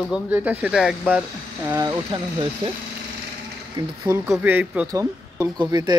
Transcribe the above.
শালগম যেটা সেটা একবার ওঠানো হয়েছে, কিন্তু ফুলকপি এই প্রথম। ফুলকপিতে।